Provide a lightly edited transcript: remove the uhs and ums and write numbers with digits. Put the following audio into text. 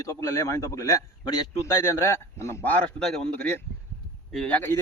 ತೋಪುಗಳಲ್ಲಿ, ಮಾವಿನ ತೋಪುಗಳಲ್ಲಿ ನೋಡಿ ಎಷ್ಟು ಉದ್ದ ಇದೆ ಅಂದ್ರೆ ನನ್ನ ಬಾರಷ್ಟು ಉದ್ದ ಇದೆ ಒಂದು ಗರಿ. ಯಾಕೆ ಇದು?